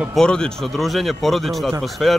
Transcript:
Porodično druženje, porodična atmosfera.